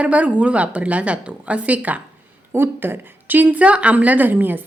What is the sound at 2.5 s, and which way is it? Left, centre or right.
A woman's voice, right.